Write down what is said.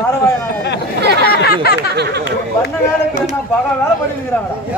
பண்ண வேலை என்ன பகா வேலை பண்ணிருக்கிறாங்களா?